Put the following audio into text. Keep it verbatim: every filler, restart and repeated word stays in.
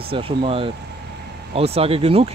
Ist ja schon mal Aussage genug.